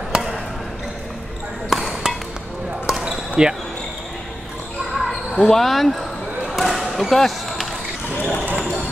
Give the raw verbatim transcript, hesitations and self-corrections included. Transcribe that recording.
Yeah. One, Lucas.